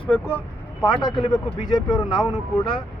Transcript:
ಬೇಕು, ಪಾಠ ಕಲಿಬೇಕು ಬಿಜೆಪಿಯವರು. ನಾವು ಕೂಡ.